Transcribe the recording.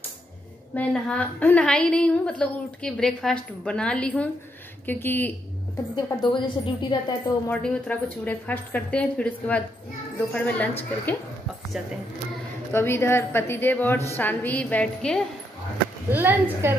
मैं नहाई नहीं हूँ, मतलब उठ के ब्रेकफास्ट बना ली हूँ, क्योंकि पतिदेव का 2 बजे से ड्यूटी रहता है, तो मॉर्निंग में थोड़ा कुछ ब्रेकफास्ट करते हैं, फिर उसके बाद दोपहर में लंच करके ऑफिस जाते हैं। तो अभी इधर पतिदेव और शानवी बैठ के लंच कर।